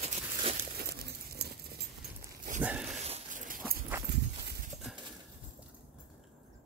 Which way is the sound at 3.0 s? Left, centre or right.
Right.